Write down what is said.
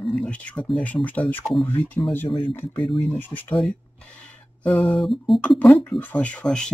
Estas quatro mulheres são mostradas como vítimas e ao mesmo tempo heroínas da história. O que, pronto, faz.